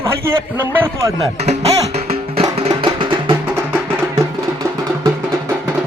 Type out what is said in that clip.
हलगी एक नंबरच वाजणार. हा.